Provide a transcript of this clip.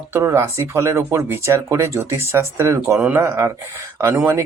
রাশিফলের ওপর বিচার করে জ্যোতিষশাস্ত্রের গণনা আর আনুমানিক।